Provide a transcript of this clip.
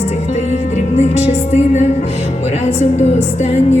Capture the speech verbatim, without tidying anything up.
Та їх дрібних частинах ми разом до останньої.